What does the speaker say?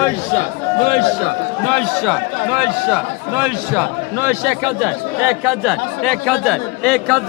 900 900 900 900 900 1000 1000 1000 1000।